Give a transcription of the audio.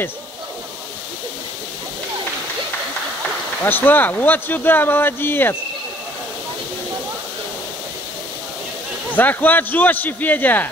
Пошла, вот сюда, молодец. Захват жестче, Федя.